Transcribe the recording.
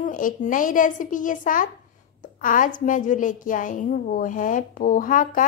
एक नई रेसिपी के साथ। तो आज मैं जो लेके आई हूँ वो है पोहा का।